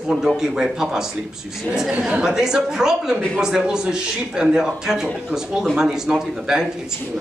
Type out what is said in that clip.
Pondoki where Papa sleeps, you see. But there's a problem because there are also sheep and there are cattle, because all the money is not in the bank, it's in the